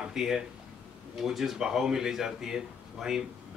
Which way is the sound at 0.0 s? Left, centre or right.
Centre.